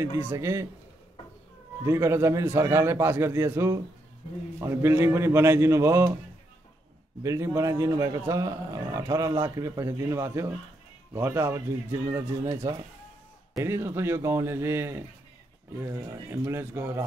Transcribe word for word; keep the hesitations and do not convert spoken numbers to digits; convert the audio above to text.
दिइसकेँ। दुई कट्ठा जमिन सरकारलाई पास गरिदिएछु। अनि बिल्डिङ पनि बनाइदिनु भयो। बिल्डिङ बनाइदिनु भएको छ। अठार लाख रुपियाँ पैसा दिनुभएको थियो। घर त अब जीर्ण त जीर्णै छ। धेरै जस्तो यो गाउँले यो एम्बुलेन्सको।